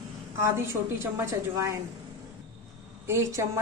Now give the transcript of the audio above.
आधी छोटी चम्मच अजवाइन, 1 चम्मच।